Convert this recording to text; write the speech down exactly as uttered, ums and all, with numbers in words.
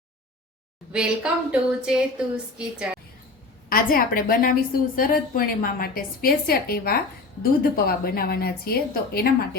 Welcome to Chetu's Kitchen. આજે આપણે બનાવીશું શરદ પૂર્ણિમા માટે સ્પેશિયલ એવા દૂધ પૌવા બનાવવાના છીએ. તો એના માટે